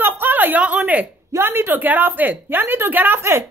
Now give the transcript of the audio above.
All of y'all on it. Y'all need to get off it. Y'all need to get off it.